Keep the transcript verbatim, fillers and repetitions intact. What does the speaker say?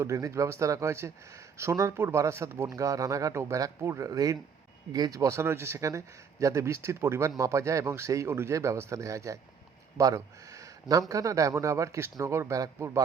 Drainage ব্যবস্থা রাখা হয়েছে। সোনারপুর, বারাসাত, বনগাঁ, রানাঘাট ও ব্যারাকপুর রেইন গেজ বসানো হয়েছে সেখানে, যাতে বৃষ্টির পরিমাণ মাপা যায় এবং সেই অনুযায়ী ব্যবস্থা নেওয়া যায়। বারো, নামখানা, ডায়মন্ড হারবার, কৃষ্ণনগর, ব্যারাকপুর।